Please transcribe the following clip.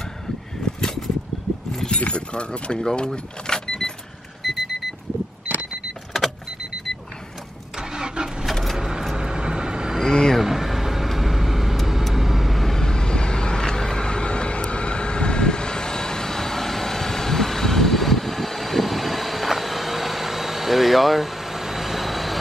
Just get the car up and going. Damn. There they are.